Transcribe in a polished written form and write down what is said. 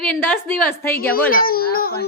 10 દિવસ થઈ ગયા, બોલો.